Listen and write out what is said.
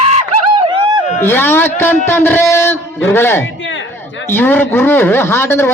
ಯಾಕಂತಂದ್ರೆ ಗುರುಗಳೇ, ಇವ್ರ ಗುರು ಹಾಡಂದ್ರೆ.